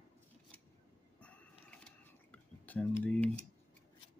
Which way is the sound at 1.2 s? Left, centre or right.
Centre.